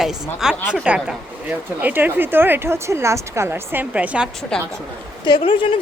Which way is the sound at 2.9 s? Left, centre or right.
Right.